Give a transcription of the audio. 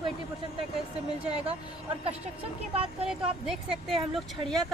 80% तक इससे मिल जाएगा। और कंस्ट्रक्शन की बात करें तो आप देख सकते हैं हम लोग छड़िया का।